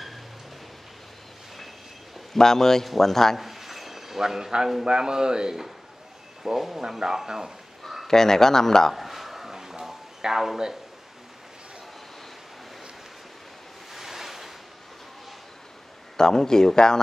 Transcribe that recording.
30 hoành thân. Hoành thân 30. 4 5 đọt không? Cây này có 5 đọt. 5 đọt, cao luôn đi. Tổng chiều cao.